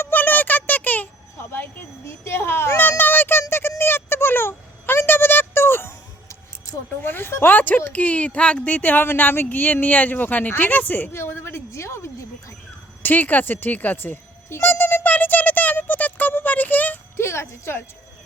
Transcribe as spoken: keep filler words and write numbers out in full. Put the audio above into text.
বলো এখান থেকে। সবাইকে দিতে হয়। না না, ওইখান থেকে নিয়ে আসতে বলো, আমি দেবো একটু। ছোট মানুষ তো। ও ছুটকি, থাক, দিতে হবে না, আমি গিয়ে নিয়ে আসবো ওখানে, ঠিক আছে? তুমি আমাদের বাড়ি যেও, আমি দেবো খাই। ঠিক আছে, ঠিক আছে। ঠিক আছে। তুমি বাড়ি চলো তো, আমি প্রসাদ খাবো বাড়ি গিয়ে। ঠিক আছে, চল চল।